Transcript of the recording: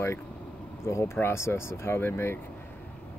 Like the whole process of how they make.